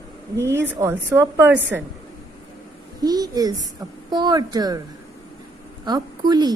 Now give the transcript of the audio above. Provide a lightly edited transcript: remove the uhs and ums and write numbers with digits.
He is also a person. He is a porter, a coolie.